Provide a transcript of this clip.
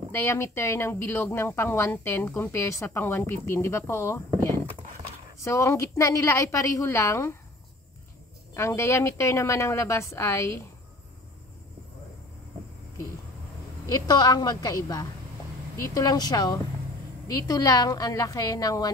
Diameter ng bilog ng pang 110 compare sa pang 115. Di ba po? Oh? Yan. So, ang gitna nila ay pareho lang. Ang diameter naman ng labas ay okay. Ito ang magkaiba. Dito lang siya, oh. Dito lang ang laki ng